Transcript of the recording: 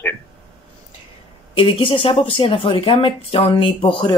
Η δική σας άποψη αναφορικά με τον υποχρεωτικό.